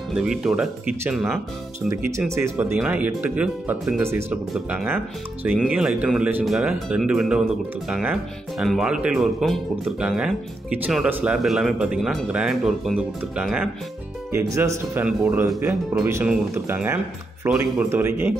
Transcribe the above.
இந்த வீட்டோட கிச்சன் தான். ஸோ இந்த கிச்சன் சைஸ் பார்த்தீங்கன்னா 8க்கு 10ங்க சைஸில் கொடுத்துருக்காங்க. ஸோ இங்கேயும் லைட் அண்ட் வென்டிலேஷனுக்காக 2 விண்டோ வந்து கொடுத்துருக்காங்க. அண்ட் வால்டைல் ஒர்க்கும் கொடுத்துருக்காங்க. கிச்சனோட ஸ்லாப் எல்லாமே பார்த்தீங்கன்னா கிரானைட் ஒர்க் வந்து கொடுத்துருக்காங்க. எக்ஸாஸ்ட் ஃபேன் போடுறதுக்கு ப்ரொவிஷனும் கொடுத்துருக்காங்க. ஃப்ளோரிங் பொறுத்த வரைக்கும்.